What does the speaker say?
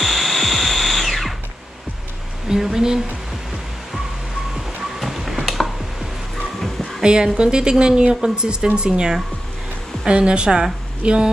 Ayan, okay na yan. Ayan, kung titignan nyo yung consistency niya, ano na siya, yung